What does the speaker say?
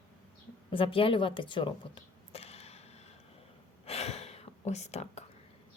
Зап'ялювати цю роботу. Ось так.